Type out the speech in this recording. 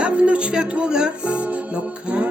Dawno światło gasło.